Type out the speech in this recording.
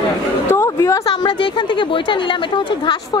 তো ভিউয়ার্স, আমরা যেখান থেকে বইটা নিলাম এটা হচ্ছে ঘাসফড়িং।